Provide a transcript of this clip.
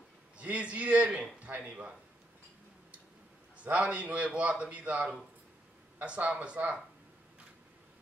ရေစည်းထဲတွင်ထိုင်နေပါသည်။ဇာနီနွယ်ဘွားသမီးသားတို့အစာမစား။